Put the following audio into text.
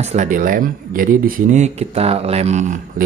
Setelah dilem, jadi di sini kita lem.